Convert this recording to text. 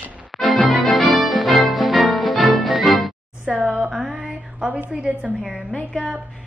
So I obviously did some hair and makeup.